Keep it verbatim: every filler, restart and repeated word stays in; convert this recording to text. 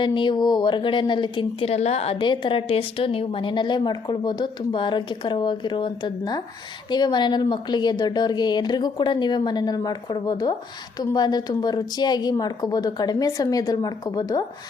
ನೀವು ಹೊರಗಡೆನಲ್ಲಿ ತಿಂತೀರಲ್ಲ, ಅದೇ ಥರ ಟೇಸ್ಟು ನೀವು ಮನೆಯಲ್ಲೇ ಮಾಡ್ಕೊಳ್ಬೋದು. ತುಂಬ ಆರೋಗ್ಯಕರವಾಗಿರುವಂಥದ್ದನ್ನ ನೀವೇ ಮನೆಯಲ್ಲಿ ಮಕ್ಕಳಿಗೆ, ದೊಡ್ಡವ್ರಿಗೆ, ಎಲ್ರಿಗೂ ಕೂಡ ನೀವೇ ಮನೆಯಲ್ಲಿ ಮಾಡ್ಕೊಡ್ಬೋದು. ತುಂಬ ಅಂದರೆ ತುಂಬ ರುಚಿಯಾಗಿ ಮಾಡ್ಕೋಬೋದು, ಕಡಿಮೆ ಸಮಯದಲ್ಲಿ ಮಾಡ್ಕೋಬೋದು.